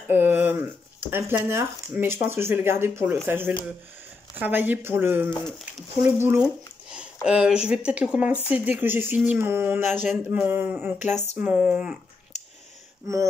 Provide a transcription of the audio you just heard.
Un planeur, mais je pense que je vais le garder pour le... Enfin, je vais le travailler pour le boulot. Je vais peut-être le commencer dès que j'ai fini mon agenda, mon classe, mon